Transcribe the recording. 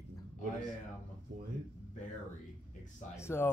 I am very excited. So.